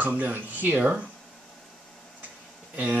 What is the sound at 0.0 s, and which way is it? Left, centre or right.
Speech, right.